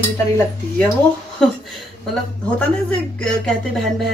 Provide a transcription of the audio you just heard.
तरह लगती है वो। मतलब होता ना जैसे कहते बहन बहन।